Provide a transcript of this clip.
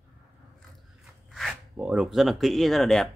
Bộ đục rất là kỹ, rất là đẹp.